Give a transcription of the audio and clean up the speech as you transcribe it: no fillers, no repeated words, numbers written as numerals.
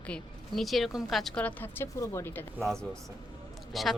ওকে, নিচে এরকম কাজ করা থাকছে পুরো বডিটা। প্লাজো আছে।